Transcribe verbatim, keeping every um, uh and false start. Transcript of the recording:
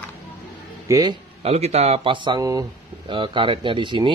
Oke, lalu kita pasang e, karetnya di sini.